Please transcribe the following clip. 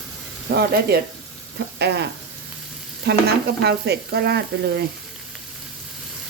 ทอดแล้วเดี๋ยว ทำน้ำกะเพราเสร็จก็ราดไปเลย